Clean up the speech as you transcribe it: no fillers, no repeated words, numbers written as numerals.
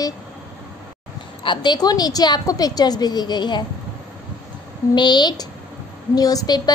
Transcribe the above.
अब देखो नीचे आपको पिक्चर्स भी दी गई है। Made, newspaper.